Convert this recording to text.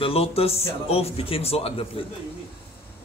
The Lotus Oath became so underplayed.